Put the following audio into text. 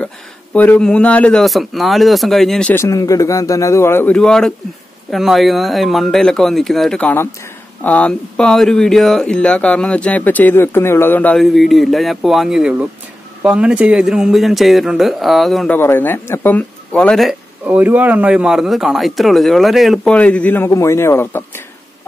അപ്പോൾ ഒരു 3-4 ദിവസം 4 ദിവസം കഴിഞ്ഞതിന് ശേഷം നിങ്ങൾക്ക് എടുക്കാൻ തന്നെ അത് ഒരുപാട് എണ്ണമായി മണ്ടയിലൊക്കെ വന്ന് നിൽക്കുന്നതായിട്ട് കാണാം. ഇപ്പോൾ ആ ഒരു വീഡിയോ ഇല്ല, കാരണം എന്ന് വെച്ചാൽ ഇപ്പോൾ ചെയ്ത് വെക്കുന്നേ ഉള്ളൂ, അതുകൊണ്ട് ആ ഒരു വീഡിയോ ഇല്ല, ഞാൻ ഇപ്പോൾ വാങ്ങിയതേ ഉള്ളൂ. അപ്പോൾ അങ്ങനെ ചെയ്യുക, ഇതിനു മുമ്പ് ഞാൻ ചെയ്തിട്ടുണ്ട്, അതുകൊണ്ടാണ് പറയുന്നത്. അപ്പം വളരെ ഒരുപാട് എണ്ണമായി മാറുന്നത് കാണാം. ഇത്രേ ഉള്ളൂ, വളരെ എളുപ്പമുള്ള രീതിയിൽ നമുക്ക് മൊയിനെ വളർത്താം.